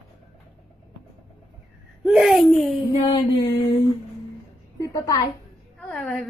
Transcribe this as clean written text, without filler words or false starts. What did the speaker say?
Nanny. Nanny. Say bye-bye. Hello.